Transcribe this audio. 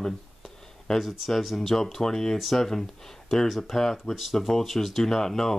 As it says in Job 28:7, there is a path which the vultures do not know.